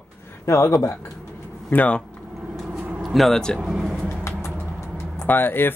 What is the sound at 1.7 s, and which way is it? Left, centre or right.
Speech, left.